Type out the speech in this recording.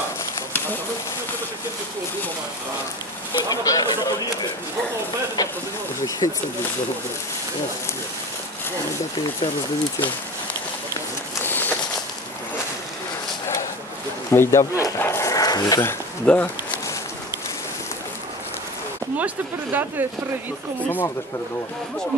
Яйця десь загубив. Дати яйця, роздивіться. Ми йдемо. Да. Можете передати привіт комусь. Сама будеш передавати.